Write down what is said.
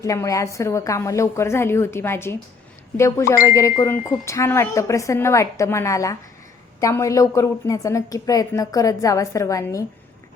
उठल्यामुळे आज सर्व कामं लवकर झाली होती माझी. देवपूजा वगैरे करून खूप छान वाटतं, प्रसन्न वाटतं मनाला. त्यामुळे लवकर उठण्याचा नक्की प्रयत्न करत जावा सर्वांनी.